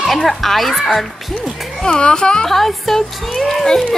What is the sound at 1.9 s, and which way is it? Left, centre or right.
Speech, left.